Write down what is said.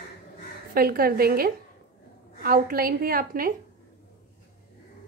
Fill कर देंगे। Outline भी आपने।